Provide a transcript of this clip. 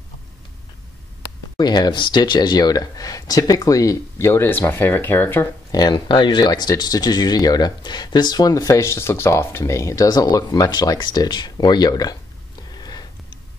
We have Stitch as Yoda. Typically, Yoda is my favorite character, and I usually like Stitch. Stitch is usually Yoda. This one, the face just looks off to me. It doesn't look much like Stitch or Yoda.